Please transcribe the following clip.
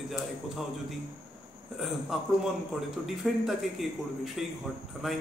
যায়, কোথাও যদি আক্রমণ করে, তো ডিফেন্ড তাকে কে করবে? সেই ঘরটা 9।